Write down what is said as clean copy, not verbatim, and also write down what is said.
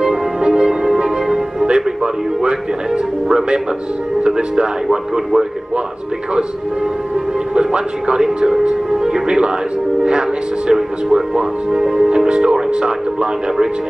Everybody who worked in it remembers to this day what good work it was, because it was once you got into it, you realised how necessary this work was. And restoring sight to blind Aborigines.